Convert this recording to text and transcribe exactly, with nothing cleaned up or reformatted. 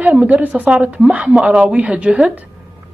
المدرسة صارت مهما أراويها جهد.